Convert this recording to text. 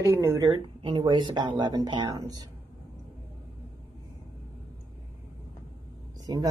Neutered, and he weighs about 11 pounds. Seems